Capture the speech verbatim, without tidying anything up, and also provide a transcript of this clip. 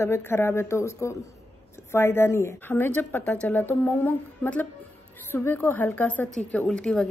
तबीयत खराब है तो उसको फ़ायदा नहीं है। हमें जब पता चला तो मोंग मोंग मतलब सुबह को हल्का सा ठीक है, उल्टी वगैरह।